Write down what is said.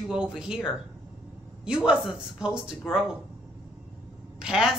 You over here. You wasn't supposed to grow past.